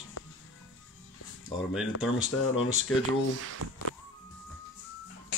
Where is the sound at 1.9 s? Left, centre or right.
Left.